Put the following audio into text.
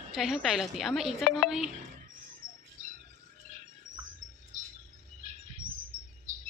ใส่ทางใต้แล้วติ เอามาอีกจักหน่อย